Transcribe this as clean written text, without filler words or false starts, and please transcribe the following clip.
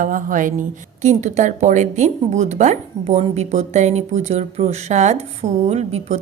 হয়নি। কিন্তু তার পরের দিন বুধবার বোন বিপত্তারিণী পুজোর প্রসাদ, ফুল,।